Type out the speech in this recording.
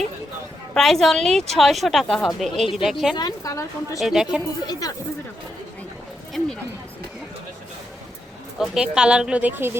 Price only 600 টাকা হবে। এই যে দেখেন, কালার কন্ট্রাস্ট। এই দেখেন। এমনি রাখো। ওকে, কালারগুলো দেখিয়ে।